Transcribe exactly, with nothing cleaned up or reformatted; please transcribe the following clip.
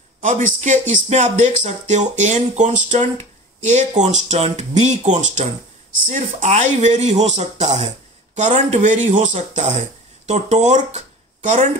अब इसके इसमें आप देख सकते हो N constant, A constant, B constant, सिर्फ I very हो सकता है, करंट वेरी हो सकता है। तो टॉर्क करंट।